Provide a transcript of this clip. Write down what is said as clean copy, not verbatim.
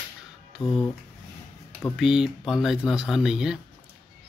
तो पपी पालना इतना आसान नहीं है।